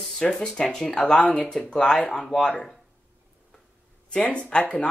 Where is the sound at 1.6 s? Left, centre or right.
Centre.